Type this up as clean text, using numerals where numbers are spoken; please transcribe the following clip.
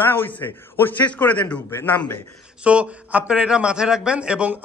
না হইছে, ও শেষ করে দেন ঢুকবে, নামবে। সো আপনারা এটা মাথায় রাখবেন এবং।